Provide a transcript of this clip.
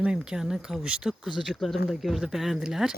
İmkanı kavuştuk. Kuzucuklarım da gördü, beğendiler.